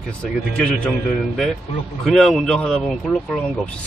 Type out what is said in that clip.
했어. 이게 느껴질 정도였는데 꿀럭꿀럭. 그냥 운전하다 보면 꿀럭꿀럭한 게 없이.